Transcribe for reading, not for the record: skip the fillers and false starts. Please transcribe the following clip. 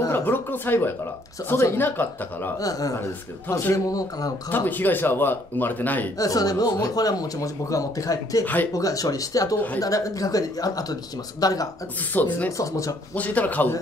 僕らブロックの細胞やから、袖いなかったから、あれですけど、忘れ物かなのか。多分被害者は生まれてないとそうね、もうこれはもちろん僕が持って帰って、僕が処理して、あと、楽屋で後で聞きます。誰か。そうですね。そう、もちろん。もしいたら買う。